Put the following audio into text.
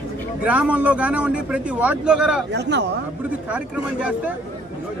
గ్రామంలో కానివ్వండి, ప్రతి వార్డులో కూడా అభివృద్ధి కార్యక్రమాలు చేస్తే ఈరోజు.